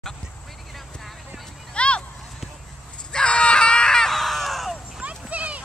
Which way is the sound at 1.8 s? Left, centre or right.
Left.